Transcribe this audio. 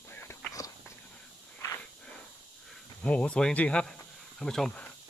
โอ้โหสวยจริงๆครับท่านผู้ชม